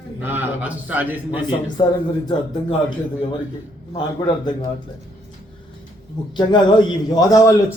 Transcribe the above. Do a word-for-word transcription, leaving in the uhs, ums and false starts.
First start చేసింది మా నేను. సంసారం గురించి అర్థం కావట్లేదు ఎవరికి, మాకు కూడా అర్థం కావట్లేదు. ముఖ్యంగా ఈ యోధా వాళ్ళు వచ్చి.